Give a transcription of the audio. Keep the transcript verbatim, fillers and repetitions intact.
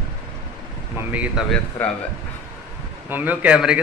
Mummy की तबीयत खराब है। मम्मी वो कैमरे के।